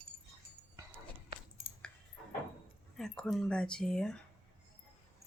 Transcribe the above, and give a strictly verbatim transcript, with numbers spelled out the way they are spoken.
এখন বাজে।